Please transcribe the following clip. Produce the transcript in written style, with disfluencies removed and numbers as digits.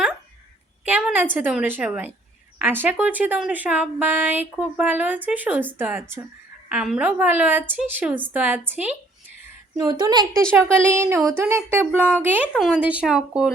কেমন আছো তোমরা সবাই? আশা করছি তোমরা সবাই খুব ভালো আছো, সুস্থ আছো। আমরাও ভালো আছি, সুস্থ আছি। নতুন একটা সকালে নতুন একটা ব্লগে তোমাদের সকল।